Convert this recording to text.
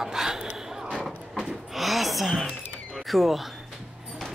Awesome. Cool.